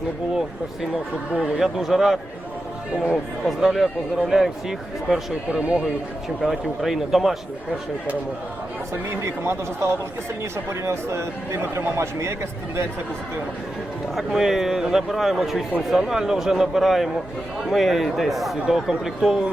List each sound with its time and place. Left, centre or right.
1.5 s a man's voice: centre
3.4 s speech: centre
6.4 s a man's voice: centre
9.0 s a man's voice: right
14.2 s a man's voice: centre